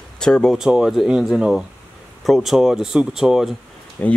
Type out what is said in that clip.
Turbocharger engine or ProCharger, supercharger, and